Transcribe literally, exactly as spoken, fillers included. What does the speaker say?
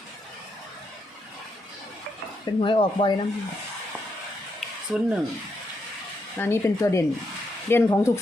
เป็นหวยออกบ่อยนะ ศูนย์หนึ่ง อันนี้เป็นตัวเด่น เด่นของทุก